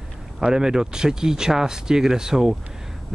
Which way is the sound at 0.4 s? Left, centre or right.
Centre.